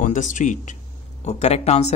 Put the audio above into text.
On the street. और correct answer.